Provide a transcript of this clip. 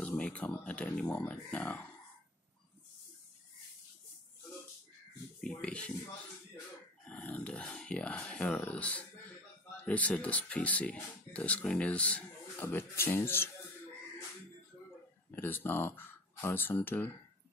May come at any moment now. Be patient. And yeah, here it is. Reset this PC. The screen is a bit changed. It is now horizontal.